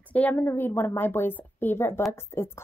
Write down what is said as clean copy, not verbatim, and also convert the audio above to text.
Today I'm going to read one of my boys' favorite books. It's